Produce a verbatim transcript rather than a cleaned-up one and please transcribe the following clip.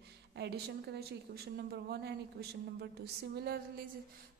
Addition करायची equation number one and equation number two. Similarly.